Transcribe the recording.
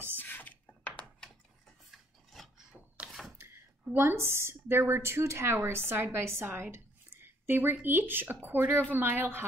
Once there were two towers side by side. They were each a quarter of a mile high.